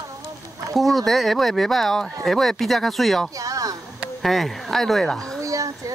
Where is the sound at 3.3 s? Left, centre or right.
Right.